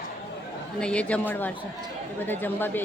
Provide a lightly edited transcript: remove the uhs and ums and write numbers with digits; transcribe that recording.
અને એ જમણવાર છે, એ બધા જમવા બે.